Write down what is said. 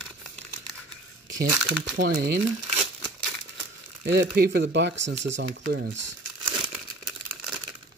Can't complain. Maybe that paid for the box since it's on clearance.